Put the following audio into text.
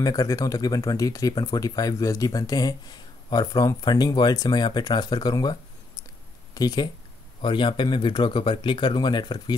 मैं कर देता हूँ, तकरीबन 23.45 USD बनते हैं। और from funding wallet से मैं यहाँ पे ट्रांसफ़र करूँगा, ठीक है। और यहाँ पे मैं विड्रॉ के ऊपर क्लिक कर दूँगा। Network fees.